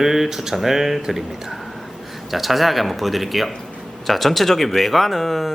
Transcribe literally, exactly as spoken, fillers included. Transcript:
추천을 드립니다. 자, 자세하게 한번 보여드릴게요. 자, 전체적인 외관은.